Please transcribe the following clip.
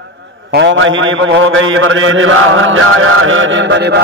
ॐ हिरीपभोगै प्रजेति बाहुञ्जाय।